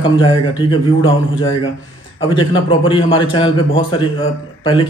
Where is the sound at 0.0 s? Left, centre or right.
Centre.